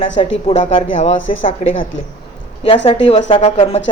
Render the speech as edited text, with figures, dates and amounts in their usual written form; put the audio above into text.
करण्यासाठी पुढाकार घ्यावा असे साकडे घातले. यासाठी वसाका कर्मचारी.